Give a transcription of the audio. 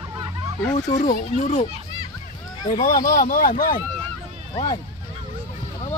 Oh, curuk, nyuruk. Eh, bawan, bawan, bawan, bawan. Bawan.